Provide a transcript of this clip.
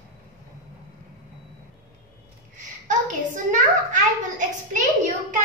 Okay, so now I will explain you.